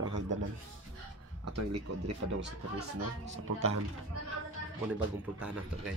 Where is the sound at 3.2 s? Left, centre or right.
Right.